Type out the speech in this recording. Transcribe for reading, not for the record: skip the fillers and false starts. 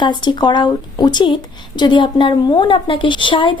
কাজটি করা উচিত যদি আপনার মন আপনাকে সায়।